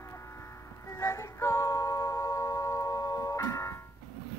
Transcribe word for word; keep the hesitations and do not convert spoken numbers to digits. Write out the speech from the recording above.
Let it go.